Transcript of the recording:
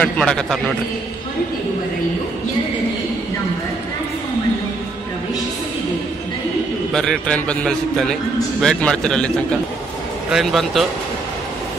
ಮಾಡಕತ್ತಾರ ನೋಡ್ರಿ. ಬರ್ರಿ, ಟ್ರೈನ್ ಬಂದ್ಮೇಲೆ ಸಿಗ್ತಾನೆ, ವೇಟ್ ಮಾಡ್ತೀರ ಅಲ್ಲಿ ತನಕ. ಟ್ರೈನ್ ಬಂತು.